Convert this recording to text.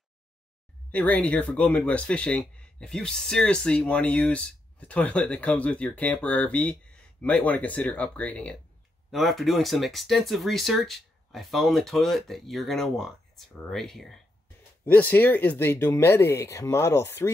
Hey, Randy here for Go Midwest Fishing. If you seriously want to use the toilet that comes with your camper RV, you might want to consider upgrading it. Now, after doing some extensive research, I found the toilet that you're going to want. It's right here. This here is the Dometic Model